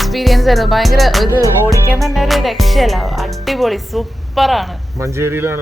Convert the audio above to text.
Experience ആയിരുന്നു. ഭയങ്കര ഇത് ഓടിക്കാൻ തന്നെ ഒരു രക്ഷയല്ല, അടിപൊളി സൂപ്പറാണ്. മഞ്ചേരിയിലാണ്.